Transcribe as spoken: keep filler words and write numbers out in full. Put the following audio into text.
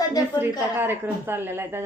मिसरीचा कार्यक्रम चाललेला आहे.